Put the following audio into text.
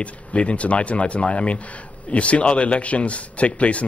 leading to 1999. I mean, you've seen other elections take place in